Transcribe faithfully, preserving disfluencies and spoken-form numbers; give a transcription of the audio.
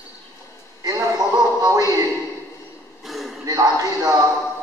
إن الحضور الطويل للعقيدة.